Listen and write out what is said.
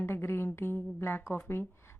అంటే green tea, black coffee.